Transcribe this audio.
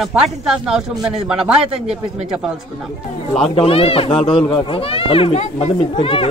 పాటించాల్సిన అవసరం ఉందనేది మన బాధ్యత అని చెప్పేసి మేము చెప్పదలుచుకున్నాం. లాక్డౌన్ అనేది 14 రోజులు కాక మళ్ళీ పెంచితే.